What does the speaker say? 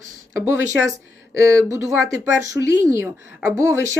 Або ви зараз будувати першу лінію, або ви